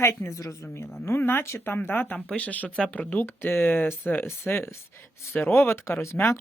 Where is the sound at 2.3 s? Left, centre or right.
Left.